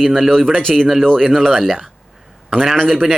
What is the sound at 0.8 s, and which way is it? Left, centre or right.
Speech, centre.